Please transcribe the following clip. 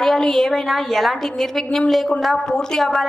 ఏవైనా ఎలాంటి నిర్విఘ్నం లేకుండా పూర్తి అవ్వాలని.